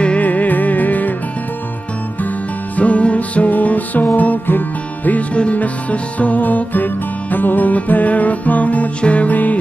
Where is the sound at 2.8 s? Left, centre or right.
Left.